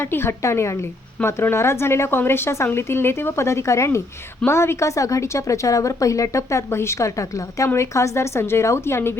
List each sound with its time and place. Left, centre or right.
0.0 s a woman's voice: left